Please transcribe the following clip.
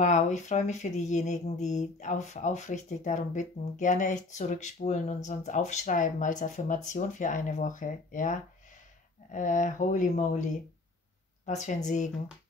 Wow, ich freue mich für diejenigen, die aufrichtig darum bitten. Gerne echt zurückspulen und sonst aufschreiben als Affirmation für eine Woche. Ja, holy moly, was für ein Segen.